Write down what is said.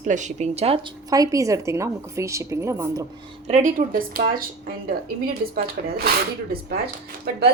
Plus shipping charge. Five piece எடுத்திங்கன்னா உங்களுக்கு free ஷிப்பிங்கில் வந்துடும். Ready to dispatch and immediate dispatch கிடையாது, but ready to dispatch, but bulk.